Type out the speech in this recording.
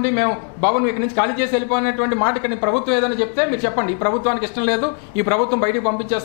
మేము బాబు నువ్వు ఇక్కడి నుంచి ఖాళీ చేసి వెళ్ళిపోయినటువంటి మాట ఇక్కడ ప్రభుత్వం ఏదైనా చెప్తే మీరు చెప్పండి, ఈ ప్రభుత్వానికి ఇష్టం లేదు, ఈ ప్రభుత్వం బయటికి పంపించేస్తుంది.